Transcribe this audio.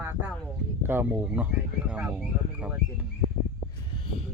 มา9 โมงพี่ 9 โมงเนาะ ใช่ 9 โมง แล้วไม่รู้ ครับ ว่าจะ